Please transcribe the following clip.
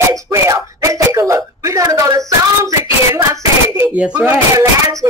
as well. Let's take a look. We're going to go to Psalms again, huh, Sandy? We Yes, right. were there last week.